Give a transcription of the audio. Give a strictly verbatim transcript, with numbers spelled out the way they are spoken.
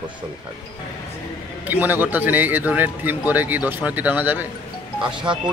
আকর্ষণ থাকবে। কি মনে করতেছেন, এই এই ধরনের থিম করে কি দর্শনার্থী টানা যাবে? আশা করি।